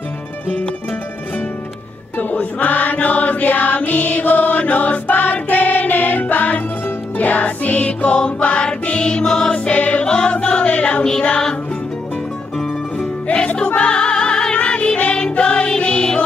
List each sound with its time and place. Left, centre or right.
2.1 s chant: left
7.2 s music: left
10.0 s music: left
10.3 s choir: left
11.1 s music: left
13.7 s music: left